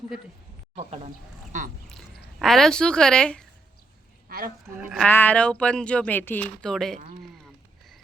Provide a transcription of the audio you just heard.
પકડવાનું, હા. આરવ શું કરે? આરવ, મમ્મી. આ આરવ પણ જો મેથી તોડે. હા.